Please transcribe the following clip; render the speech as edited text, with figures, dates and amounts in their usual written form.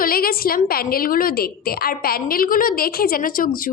চলে গেছিলাম প্যান্ডেলগুলো দেখতে, আর প্যান্ডেলগুলো দেখে যেন চোখ।